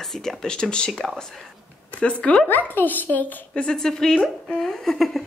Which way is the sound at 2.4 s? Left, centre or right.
Left.